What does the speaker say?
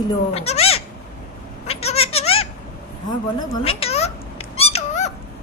হ্যাঁ বলো বলো।